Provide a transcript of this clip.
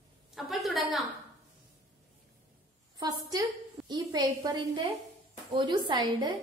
അപ്പോൾ തുടങ്ങാം. ഫസ്റ്റ് ഈ പേപ്പറിന്റെ ഒരു സൈഡ്.